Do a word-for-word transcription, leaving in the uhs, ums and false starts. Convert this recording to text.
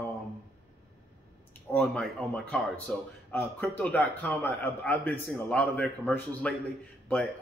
Um, on my on my card. So uh, crypto dot com, I, I've, I've been seeing a lot of their commercials lately, but